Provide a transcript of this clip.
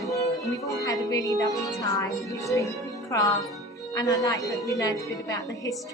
And we've all had a really lovely time. It's been a good craft, and I like that we learned a bit about the history.